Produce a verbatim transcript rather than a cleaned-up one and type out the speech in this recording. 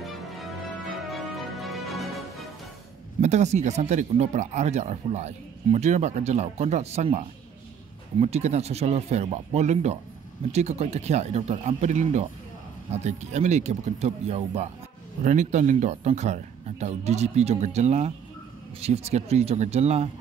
Mentang singi ka santarik undo pra arjar arfulai. Menteri Rabak Kajalau Conrad Sangma. Menteri Kata Social Welfare ba Paul Lyngdoh. Menteri Kekoi Kakhia Doktor Ampareen Lyngdoh. Nate ki M L A ke bukan top yau ba Renikton Lyngdoh Tongkhar atau D G P jong kejela, Chief Secretary jong kejela.